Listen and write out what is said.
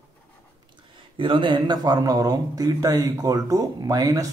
இதில் வந்து என்ன ஃபார்முலா வரும்? Theta equal to minus.